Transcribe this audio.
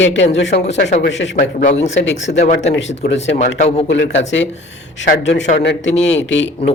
একটি এনজিও সংস্থা সর্বশেষ মাইক্রোব্লগিং সাইট এক্সে দেওয়া বার্তা নিশ্চিত করেছে, মাল্টা উপকূলের কাছে 60 জন শরণার্থী নিয়ে একটি